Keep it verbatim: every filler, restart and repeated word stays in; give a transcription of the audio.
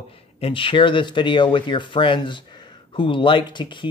and share this video with your friends who like to keep